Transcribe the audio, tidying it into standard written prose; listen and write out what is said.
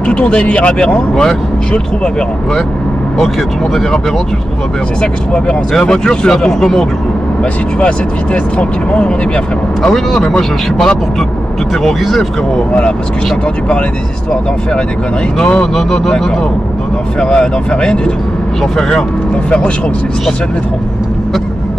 Tout ton délire aberrant, Ouais, je le trouve aberrant. Ouais. Ok, tout mon délire aberrant, tu le trouves aberrant. C'est ça que je trouve aberrant. Et la voiture, tu la trouves comment du coup? Bah si tu vas à cette vitesse tranquillement, on est bien, frérot. Ah oui, non, non, mais moi je suis pas là pour te terroriser, frérot. Voilà, parce que je t'ai entendu parler des histoires d'enfer et des conneries. Non, non, non, non, non, non, non, D'en faire rien du tout. J'en fais rien. D'enfer Rochereau, c'est une station de métro.